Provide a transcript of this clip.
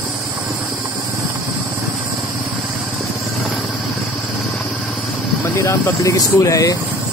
Maniram public school है ये।